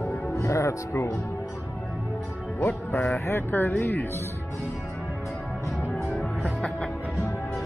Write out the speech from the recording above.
That's cool. What the heck are these?